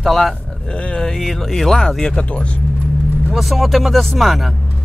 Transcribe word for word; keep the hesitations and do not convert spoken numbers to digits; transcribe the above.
Está lá, uh, ir, ir lá, dia catorze. Em relação ao tema da semana,